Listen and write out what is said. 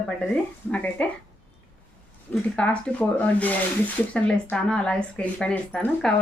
పడ్డది నాకైతే. వీటి కాస్ట్ డిస్క్రిప్షన్లో ఇస్తాను, అలాగే స్క్రీన్ పైన ఇస్తాను. కావాలి.